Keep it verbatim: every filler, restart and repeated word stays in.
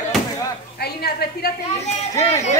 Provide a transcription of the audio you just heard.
Ailina, retírate.